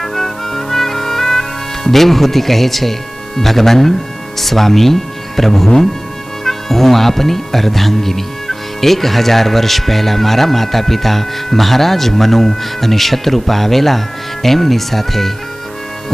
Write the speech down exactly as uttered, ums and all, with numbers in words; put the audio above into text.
દેવહૂતિ કહે છે, ભગવાન, સ્વામી, પ્રભુ, હું આપની અર્ધાંગિની. એક હજાર વર્ષ પહેલા મારા માતા પિતા મહારાજ મનુ અને શતરૂપા આવેલા, એમની સાથે.